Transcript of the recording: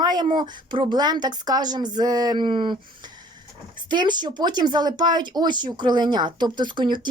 Маємо проблем, так скажемо, з тим, що потім залипають очі у кроленят, тобто з.